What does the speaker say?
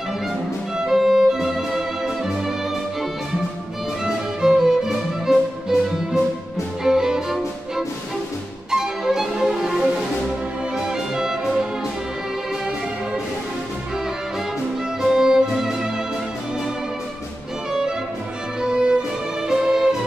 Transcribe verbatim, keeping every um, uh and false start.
(no speech)